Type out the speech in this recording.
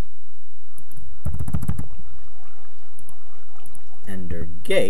Ender gate.